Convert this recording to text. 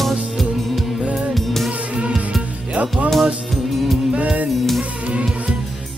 Yapamazdım bensiz, yapamazdım bensiz.